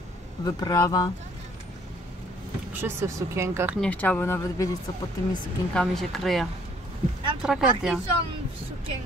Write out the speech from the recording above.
Wyprawa. Wszyscy w sukienkach. Nie chciałabym nawet wiedzieć, co pod tymi sukienkami się kryje. Tragedia. Są w sukienkach.